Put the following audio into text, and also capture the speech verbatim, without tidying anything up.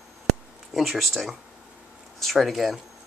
Interesting. Let's try it again.